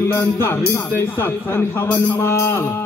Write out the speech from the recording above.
درٕے ژےٚ ستن ہٮ۪وان مال۔